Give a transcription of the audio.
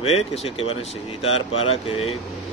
que es el que va a necesitar para que